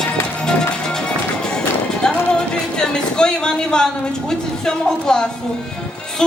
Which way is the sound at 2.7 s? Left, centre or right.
Centre.